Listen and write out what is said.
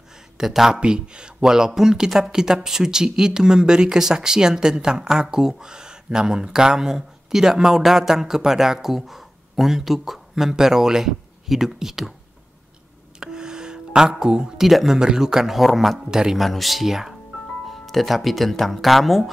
Tetapi walaupun kitab-kitab suci itu memberi kesaksian tentang aku, namun kamu tidak mau datang kepadaku untuk memperoleh hidup itu. Aku tidak memerlukan hormat dari manusia. Tetapi tentang kamu,